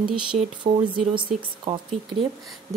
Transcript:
In the shade 406 Coffee Crepe.